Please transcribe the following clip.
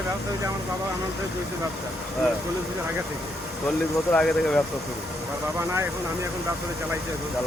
ব্যবসা হয়েছে আমার বাবা আমল থেকে করেছে ব্যবসা। হ্যাঁ। 40 বছর আগে থেকে। 40 বছর আগে থেকে ব্যবসা শুরু। আমার বাবা নাই এখন, আমি এখন ব্যবসাটা চালাইছি এখন।